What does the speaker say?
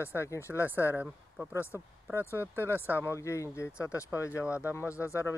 Jestem jakimś leserem. Po prostu pracuję tyle samo gdzie indziej, co też powiedział Adam. Można zarobić.